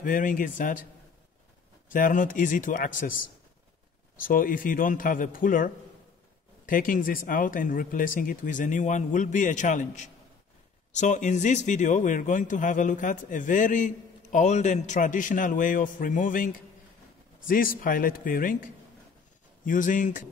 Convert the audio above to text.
Bearing is that they are not easy to access. So if you don't have a puller, taking this out and replacing it with a new one will be a challenge. So in this video, we're going to have a look at a very old and traditional way of removing this pilot bearing using